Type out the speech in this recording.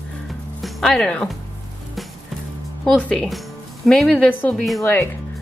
I don't know. We'll see. Maybe this will be like